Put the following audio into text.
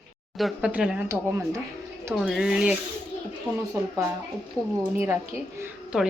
ದೊಡ್ಡ ಪಾತ್ರೆ ಎಲ್ಲ ತೊಗೊಂಬಂದು ತೊಳೆಯ, ಉಪ್ಪು ಸ್ವಲ್ಪ ಉಪ್ಪು ನೀರು ಹಾಕಿ ತೊಳಿ.